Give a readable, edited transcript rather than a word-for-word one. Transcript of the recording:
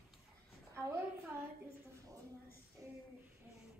Our product is the Foldmaster, and